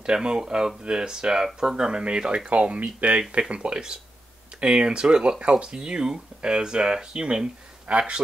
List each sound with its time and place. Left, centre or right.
0.0 s speech: right
2.5 s speech: right